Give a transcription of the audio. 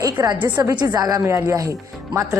एक राज्यसभेची जागा मिळाली आहे. मात्र.